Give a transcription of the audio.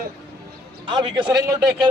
ആ വികസനങ്ങളുടെയൊക്കെ.